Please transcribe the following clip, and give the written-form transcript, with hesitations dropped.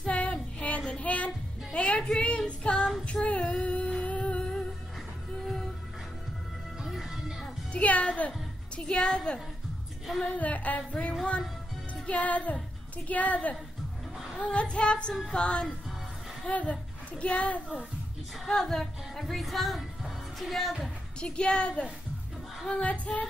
Stand hand in hand, may your dreams come true. Together, together, come together, everyone. Together, together, oh, let's have some fun. Together, together, together, every time. Together, together, well, let's have.